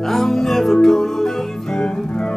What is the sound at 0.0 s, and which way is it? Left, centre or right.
Music, centre.